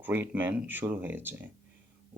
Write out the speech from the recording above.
Treatment শুরু হয়েছে।